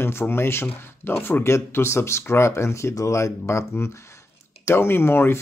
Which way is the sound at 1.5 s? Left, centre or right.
Left.